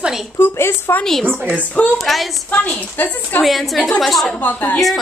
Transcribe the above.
Funny. Poop is funny. Poop is funny. Poop is funny. That's disgusting. We answered the question. Talk about that.